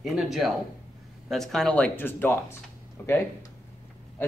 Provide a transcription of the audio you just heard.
In a gel that's kind of like just dots, okay?